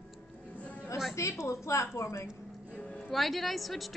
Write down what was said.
A staple of platforming. Why did I switch